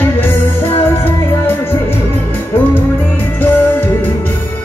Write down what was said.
人潮在拥挤，无力托举。